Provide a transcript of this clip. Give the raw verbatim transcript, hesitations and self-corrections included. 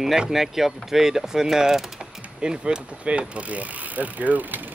Nek-nekje op de tweede, of een uh, invert op de tweede proberen. Let's go.